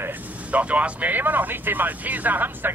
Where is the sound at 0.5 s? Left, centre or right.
Centre.